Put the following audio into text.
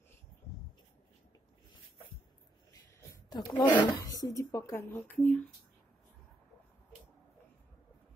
Так, ладно, сиди пока на окне.